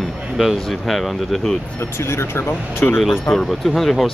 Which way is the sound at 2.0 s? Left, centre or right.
Left.